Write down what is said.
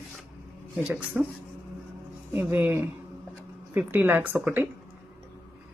ఈ చెక్స్ ఇవి 50 lakhs ఒకటి.